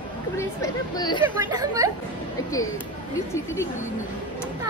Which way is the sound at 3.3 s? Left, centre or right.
Centre.